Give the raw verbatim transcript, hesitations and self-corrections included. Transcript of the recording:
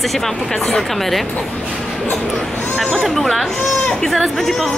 Chcę się wam pokazać do kamery. A potem był lunch i zaraz będzie powrót.